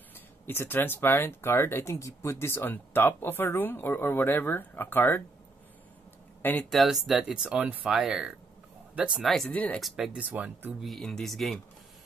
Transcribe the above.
It's a transparent card. I think you put this on top of a room or whatever, a card. And it tells that it's on fire. That's nice. I didn't expect this one to be in this game.